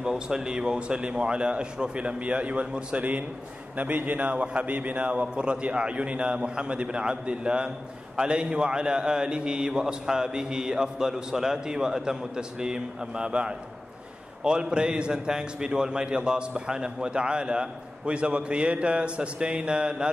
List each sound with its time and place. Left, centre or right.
0.0 s a man's voice: centre